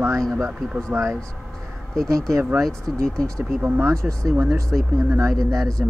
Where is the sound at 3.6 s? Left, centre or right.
Right.